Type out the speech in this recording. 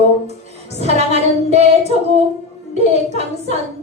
사랑하는 내 조국, 내 강산.